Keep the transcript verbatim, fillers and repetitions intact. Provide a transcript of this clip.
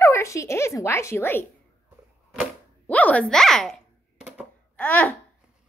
Where she is and why is she late? What was that? Uh.